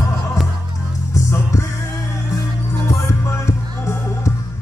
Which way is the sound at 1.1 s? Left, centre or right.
Left.